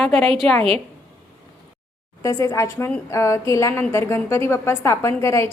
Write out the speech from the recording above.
करायची आहे. तसेच आचमन केल्यानंतर गणपती बाप्पा स्थापन करायचे.